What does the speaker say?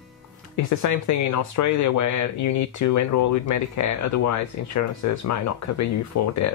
It's the same thing in Australia, where you need to enroll with Medicare, otherwise insurances might not cover you for their